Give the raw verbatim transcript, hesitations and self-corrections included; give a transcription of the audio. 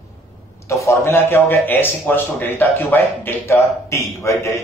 तो फॉर्मूला क्या हो गया? S equals to delta Q by delta T, where.